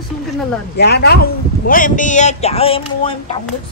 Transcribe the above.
Xuống cái nó lên. Dạ đó, hôm bữa em đi chợ em mua em trồng được.